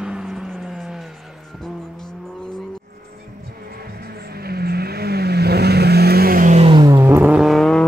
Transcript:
(no speech)